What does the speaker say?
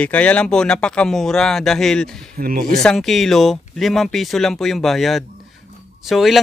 Kaya lang po napakamura dahil isang kilo, 5 piso lang po yung bayad. So ilang